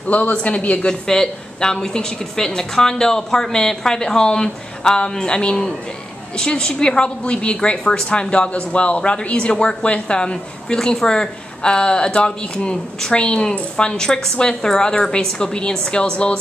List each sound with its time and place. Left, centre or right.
0.1 s a woman's voice: left
1.0 s a woman's voice: centre